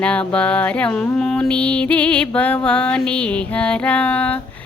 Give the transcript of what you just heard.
నా భారము నీదే భవానీ హరా.